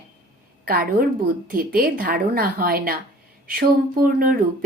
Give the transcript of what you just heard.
কারোর বুদ্ধিতে ধারণা হয় না। সম্পূর্ণরূপে।